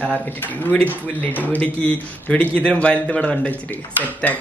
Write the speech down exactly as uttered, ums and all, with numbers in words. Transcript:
Target. ഡ്യൂഡിപ്പുല്ലേ, ഡ്യൂഡിക്ക് ഡ്യൂഡിക്ക് ഇതിനും വലുത് ഇവിടെ കണ്ടു വെച്ചിട്ട് സെറ്റാക്കാം.